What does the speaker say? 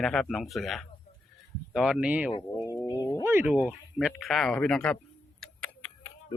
นะครับหนองเสือ ตอนนี้โอ้โห ดูเม็ดข้าวครับพี่น้องครับ